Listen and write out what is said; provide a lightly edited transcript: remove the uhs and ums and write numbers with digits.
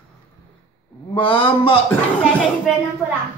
Mamma! Aspetta, ti prendo un po' d'acqua.